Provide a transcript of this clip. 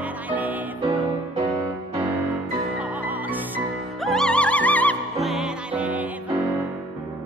I live. Posh. Where I live.